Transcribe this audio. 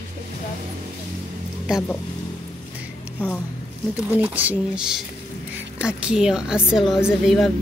Tá bom. Ó, muito bonitinhas. Aqui, ó, a celósia veio a